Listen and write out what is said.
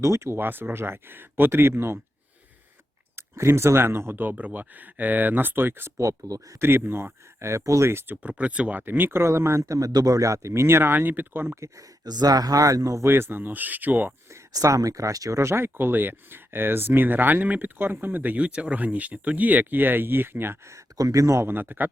У вас врожай. Потрібно, крім зеленого добрива, настойки з попелу, потрібно по листю пропрацювати мікроелементами, додати мінеральні підкормки. Загально визнано, що найкращий врожай, коли з мінеральними підкормками даються органічні. Тоді, як є їхня комбінована така.